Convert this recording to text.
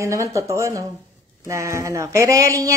Naman totoo, no? Na ano, kay Realing yan.